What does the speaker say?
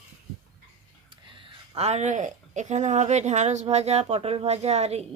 আর এখানে হবে ঢ্যাঁড়স ভাজা, পটল ভাজা আর।